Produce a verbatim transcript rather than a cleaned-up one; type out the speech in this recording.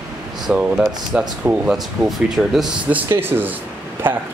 So that's that's cool. That's a cool feature. This this case is packed.